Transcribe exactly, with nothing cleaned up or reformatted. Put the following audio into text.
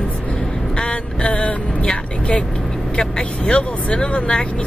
En um, ja, kijk, ik heb echt heel veel zin in vandaag. Niet.